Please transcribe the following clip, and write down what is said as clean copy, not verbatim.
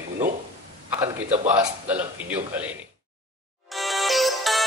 Gunung? Akan kita bahas dalam video kali ini.